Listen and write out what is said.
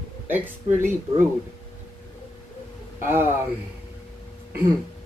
Expertly brewed.